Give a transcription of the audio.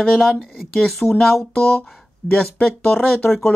Revelan que es un auto de aspecto retro y